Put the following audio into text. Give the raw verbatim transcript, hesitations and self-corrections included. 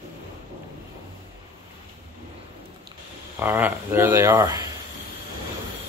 All right, there they are.